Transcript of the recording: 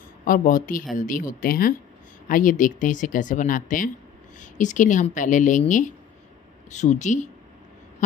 और बहुत ही हेल्दी होते हैं। आइए देखते हैं इसे कैसे बनाते हैं। इसके लिए हम पहले लेंगे सूजी।